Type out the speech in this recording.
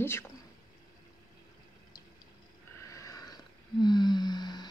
Ничку.